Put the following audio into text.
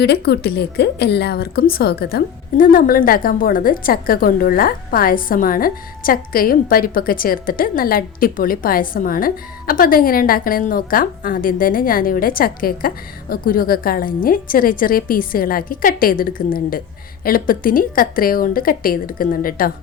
ഇവിടെ കൂട്ടിലേക്ക് എല്ലാവർക്കും സ്വാഗതം. ഇന്ന് നമ്മൾ ഉണ്ടാക്കാൻ പോണത് ചക്ക കൊണ്ടുള്ള പായസമാണ്. ചക്കയും പരിപ്പൊക്കെ ചേർത്തിട്ട് നല്ല അടിപൊളി പായസമാണ്. അപ്പോൾ അതെങ്ങനെ ഉണ്ടാക്കണമെന്ന് നോക്കാം. ആദ്യം തന്നെ ഞാനിവിടെ ചക്കയൊക്കെ കുരുവൊക്കെ കളഞ്ഞ് ചെറിയ ചെറിയ പീസുകളാക്കി കട്ട് ചെയ്തെടുക്കുന്നുണ്ട്. എളുപ്പത്തിന് കത്രിക കൊണ്ട് കട്ട് ചെയ്തെടുക്കുന്നുണ്ട് കേട്ടോ.